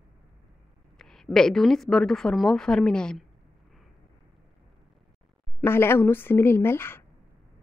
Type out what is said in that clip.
بقدونس برضو فرماه فرم ناعم، معلقه ونص من الملح.